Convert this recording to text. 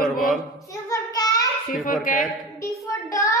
For ball. C for cat. C for cat. D for dog.